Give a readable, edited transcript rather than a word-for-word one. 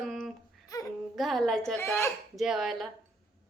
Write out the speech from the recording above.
घालायच्या का जेवायला?